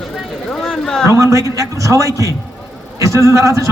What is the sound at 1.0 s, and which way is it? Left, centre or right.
A man's voice, right.